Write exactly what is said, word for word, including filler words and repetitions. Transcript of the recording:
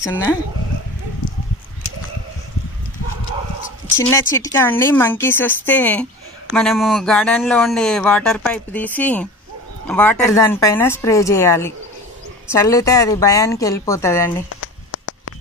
చిన్న చిట్కా అండి, మంకీస్ వస్తే మనము గార్డెన్లో ఉండే వాటర్ పైప్ తీసి వాటర్ దానిపైన స్ప్రే చేయాలి. చల్లితే అది భయానికి వెళ్ళిపోతుందండి.